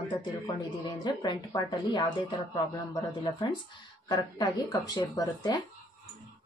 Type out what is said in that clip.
ಅಂತ ತಿಳ್ಕೊಂಡಿದ್ದೀವಿ ಅಂದರೆ ಫ್ರಂಟ್ ಪಾರ್ಟಲ್ಲಿ ಯಾವುದೇ ಥರ ಪ್ರಾಬ್ಲಮ್ ಬರೋದಿಲ್ಲ ಫ್ರೆಂಡ್ಸ್. ಕರೆಕ್ಟಾಗಿ ಕಪ್ ಶೇಪ್ ಬರುತ್ತೆ.